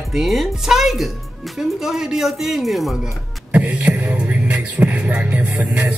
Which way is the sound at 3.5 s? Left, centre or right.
Right.